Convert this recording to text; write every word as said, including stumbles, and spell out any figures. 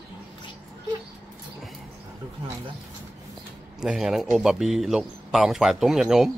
នេះថ្ងៃហ្នឹងអូបាប៊ីលោកតាមឆ្វាយទុំញាតិញោម។